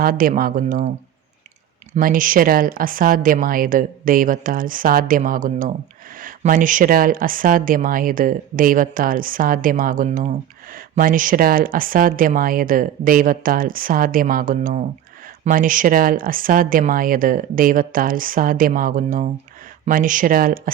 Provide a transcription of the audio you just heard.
സാധ്യമാകുന്നു. മനുഷ്യരാൽ അസാധ്യമായത് ദൈവത്താൽ സാധ്യമാകുന്നു. മനുഷ്യരാൽ അസാധ്യമായത് ദൈവത്താൽ സാധ്യമാകുന്നു. മനുഷ്യരാൽ അസാധ്യമായത് ദൈവത്താൽ സാധ്യമാകുന്നു. മനുഷ്യരാൽ അസാധ്യമായത് ദൈവത്താൽ സാധ്യമാകുന്നു. മനുഷ്യരാൽ.